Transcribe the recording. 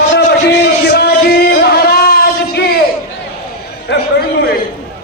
छत्रपती शिवाजी महाराज की.